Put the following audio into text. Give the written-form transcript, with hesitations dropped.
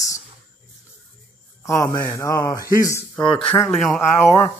Oh man, he's currently on IR.